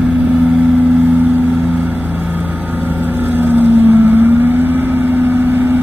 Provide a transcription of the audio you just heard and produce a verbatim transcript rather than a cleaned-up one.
(no speech)